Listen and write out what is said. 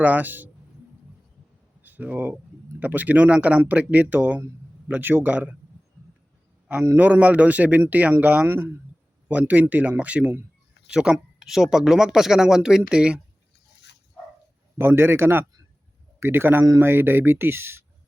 Oras. So, tapos kinunan ka ng prick dito, blood sugar. Ang normal doon 70 hanggang 120 lang maximum. So pag lumagpas ka ng 120, boundary ka na. Pwede ka nang may diabetes.